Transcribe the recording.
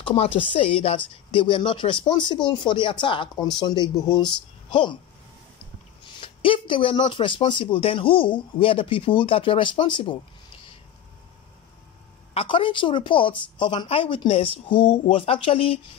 Come out to say that they were not responsible for the attack on Sunday Igboho's home. If they were not responsible, then who were the people that were responsible? According to reports of an eyewitness who was actually